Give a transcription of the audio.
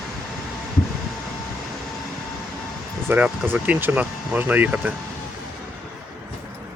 Зарядка закінчена, можна їхати.